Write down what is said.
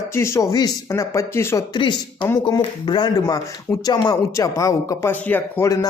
2520 અને 2530 અમુક અમુક બ્રાન્ડમાં ઊંચામાં ઊંચા ભાવ કપાસિયા ખોળના.